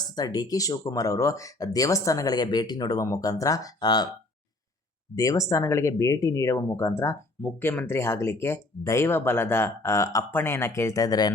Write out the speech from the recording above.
ಪ್ರಸ್ತುತ ಡಿ.ಕೆ. ಶಿವಕುಮಾರ್ ಅವರು ದೇವಸ್ಥಾನಗಳಿಗೆ ಭೇಟಿ ನೀಡುವ ಮುಖಾಂತರ ಮುಖ್ಯಮಂತ್ರಿ ಆಗಲಿಕ್ಕೆ ದೈವ ಬಲದ ಅಪ್ಪಣೆಯನ್ನು ಕೇಳ್ತಾ ಇದ್ದಾರೆ.